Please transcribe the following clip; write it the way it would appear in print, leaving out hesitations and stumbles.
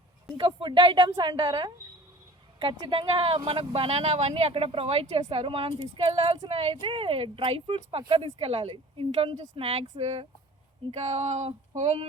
ఇంకా food items అంటారా, ఖచ్చితంగా మనకు బనానా అవన్నీ అక్కడ ప్రొవైడ్ చేస్తారు. మనం తీసుకెళ్లాల్సిన అయితే డ్రై ఫ్రూట్స్ పక్కా తీసుకెళ్ళాలి. ఇంట్లో నుంచి స్నాక్స్, ఇంకా హోమ్.